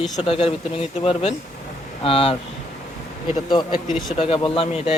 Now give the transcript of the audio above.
3000 টাকার ভিতরে নিতে পারবেন। আর এটা তো 3100 টাকা বললাম, এটা।